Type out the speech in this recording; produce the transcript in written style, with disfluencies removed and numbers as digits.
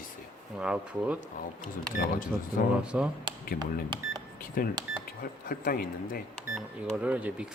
있어요. 아웃풋. 아웃풋을 들어가 주셔서 들어가서 이렇게 원래 키들 이렇게 할당이 있는데 이거를 이제.